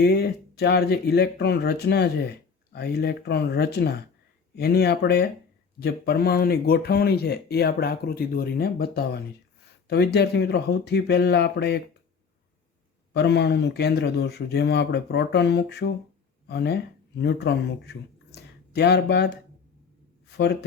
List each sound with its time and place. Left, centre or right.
0.0 s speech: left
13.1 s speech: left